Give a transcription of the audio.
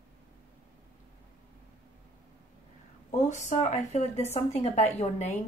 Also, I feel like there's something about your name.